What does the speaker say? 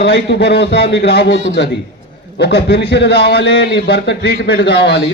రైతు భరోసా మీకు రాబోతున్నది. ఒక పెన్షన్ కావాలి, నీ భర్త ట్రీట్మెంట్ కావాలి.